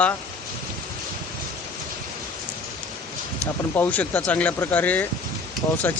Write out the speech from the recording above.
आपण पाहू शकता चांगल्या प्रकारे पावसाची.